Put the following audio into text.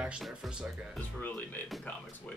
Action there for a second. This really made the comics way